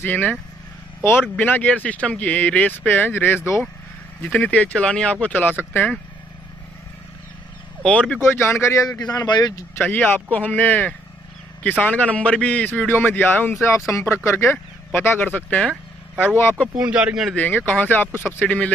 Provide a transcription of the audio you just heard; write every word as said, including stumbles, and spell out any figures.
Machine है और बिना गियर सिस्टम की है, रेस पे है, रेस दो, जितनी तेज़ चलानी है आपको चला सकते हैं। और भी कोई जानकारी अगर किसान भाई चाहिए आपको, हमने किसान का नंबर भी इस वीडियो में दिया है, उनसे आप संपर्क करके पता कर सकते हैं और वो आपको पूर्ण जानकारी देंगे कहाँ से आपको सब्सिडी मिले।